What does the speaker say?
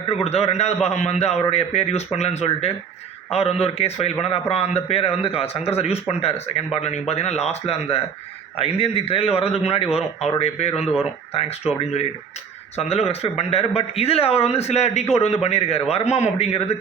கற்றுக் கொடுத்தவர். ரெண்டாவது பாகம் வந்து அவருடைய பேர் யூஸ் பண்ணலன்னு சொல்லிட்டு அவர் வந்து ஒரு கேஸ் ஃபைல் பண்ணார். அப்புறம் அந்த பேரை வந்து சங்கர் சார் யூஸ் பண்ணிட்டார். செகண்ட் பார்ட்டில் நீங்கள் பார்த்தீங்கன்னா லாஸ்ட்டில் அந்த இந்தியன் தி ட்ரெய்லர் வர்றதுக்கு முன்னாடி வரும், அவருடைய பேர் வந்து வரும், thanks to அப்படின்னு சொல்லிட்டு. ஸோ அந்தளவுக்கு ரெஸ்பெக்ட் பண்ணிட்டார். பட் இதில் அவர் வந்து சில டீகோட் வந்து பண்ணியிருக்காரு. வர்மம் அப்படிங்கிறது.